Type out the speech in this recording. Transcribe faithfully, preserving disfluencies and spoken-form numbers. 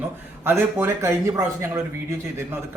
അതേപോലെ കഴിഞ്ഞ പ്രാവശ്യം ഞങ്ങളൊരു വീഡിയോ ചെയ്തിരുന്നു. അത്.